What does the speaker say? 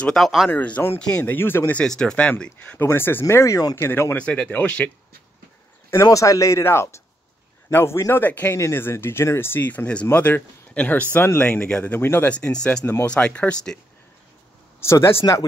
Without honor his own kin. They use it when they say it's their family. But when it says marry your own kin, they don't want to say that. Oh shit. And the Most High laid it out. Now, if we know that Canaan is a degenerate seed from his mother and her son laying together, then we know that's incest and the Most High cursed it. So that's not what